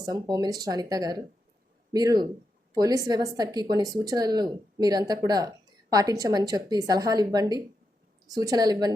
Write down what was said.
Home minister Anitha గారు, మీరు police వ్యవస్థకి కొన్ని సూచనలు మీరంతా కూడా పాటించమని చెప్పి సలహాలు ఇవ్వండి, సూచనలు ఇవ్వండి.